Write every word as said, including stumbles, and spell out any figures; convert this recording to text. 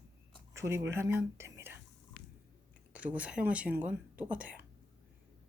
조립을 하면 됩니다. 그리고 사용하시는 건 똑같아요.